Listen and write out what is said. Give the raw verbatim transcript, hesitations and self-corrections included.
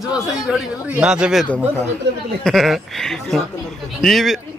सही जोड़ी मिल रही है। ना जबे तो मखा ये भी।